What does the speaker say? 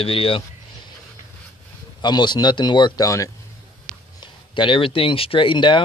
Video. Almost nothing worked on it. Got everything straightened out.